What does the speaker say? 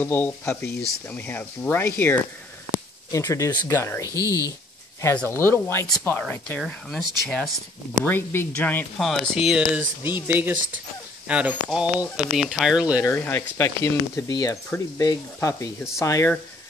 Puppies that we have right here. Introduce Gunner. He has a little white spot right there on his chest. Great big giant paws. He is the biggest out of all of the entire litter. I expect him to be a pretty big puppy. His sire